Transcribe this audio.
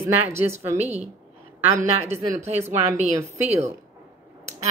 It's not just for me. I'm not just in a place where I'm being filled.